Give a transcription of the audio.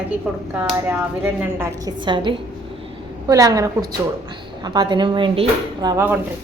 ഉണ്ടാക്കി കൊടുക്കുക. രാവിലെ തന്നെ ഉണ്ടാക്കി വെച്ചാൽ ഓല അങ്ങനെ കുടിച്ചോളും. അപ്പം അതിനും വേണ്ടി റവ കൊണ്ടുവരും.